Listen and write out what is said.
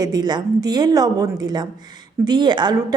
দিলাম, দিয়ে লবণ দিলাম, দিয়ে আলুটা।